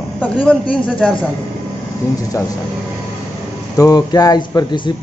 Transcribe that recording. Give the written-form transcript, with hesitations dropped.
तकरीबन 3 से 4 साल हो। 3 से 4 साल। तो क्या इस पर किसी